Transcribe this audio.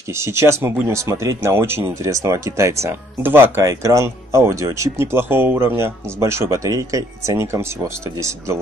Сейчас мы будем смотреть на очень интересного китайца. 2К экран, аудиочип неплохого уровня, с большой батарейкой и ценником всего в $110.